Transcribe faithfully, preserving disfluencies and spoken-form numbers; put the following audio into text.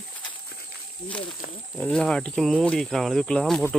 எல்லாம் அடித்து மூடி இருக்கிறாங்க. இதுக்குள்ளே தான் போட்டு.